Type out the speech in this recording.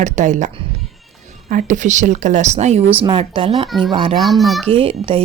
ಇಲ್ಲ, artificial ಕಲರ್ಸ್ನ use ಮಾಡ್ತಾ ಇಲ್ಲ. ನೀವು ಆರಾಮಾಗಿ.